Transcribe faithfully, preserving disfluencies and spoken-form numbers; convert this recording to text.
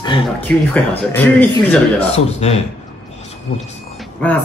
なんか急に深い話だ。急にスピリチュアルみたいな。そうですね。あ、そうですか。まあ。